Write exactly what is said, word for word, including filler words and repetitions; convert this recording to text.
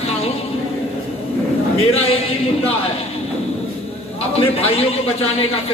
हूँ। मेरा एक ही मुद्दा है, अपने भाइयों को बचाने का।